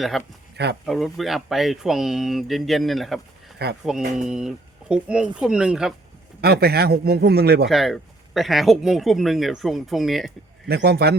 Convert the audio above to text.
แหละครับ ครับ เอารถปิกอัพไปช่วงเย็นๆนี่แหละครับ ครับ ช่วง6 โมงทุ่มหนึ่งครับ เอาไปหา6 โมงทุ่มหนึ่งเลยบ่ ใช่ไปหา6 โมงทุ่มหนึ่งเนี่ยช่วงนี้ ในความฝัน